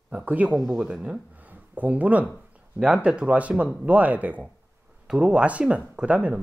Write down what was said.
그게 공부거든요. 공부는 내한테 들어와시면 놓아야 되고, 들어와시면 그 다음에는.